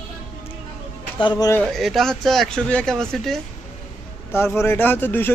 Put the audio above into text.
তারপরে এটা হচ্ছে 100 বিঘা ক্যাপাসিটি। তারপরে এটা হচ্ছে 200।